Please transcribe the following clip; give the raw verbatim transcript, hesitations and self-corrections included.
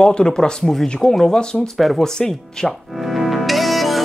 Volto no próximo vídeo com um novo assunto, espero você e tchau!